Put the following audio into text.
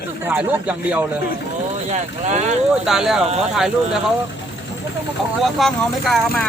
ถ่ายรูปอย่างเดียวเลย โอ้ยาก โอ้ยตายแล้วขอถ่ายรูปแต่เขากลัวกล้องเขาไม่กล้าเข้ามา